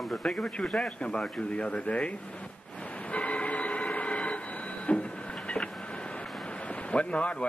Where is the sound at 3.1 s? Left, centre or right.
Left.